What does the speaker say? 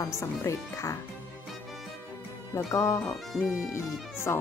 สำเร็จค่ะ แล้วก็มีอีก